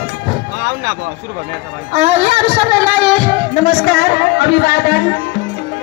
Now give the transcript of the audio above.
आउनु अब सुरु भयो। यहाँहरू सबैलाई नमस्कार, अभिवादन।